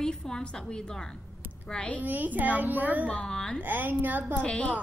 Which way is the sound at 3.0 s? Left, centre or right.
Centre.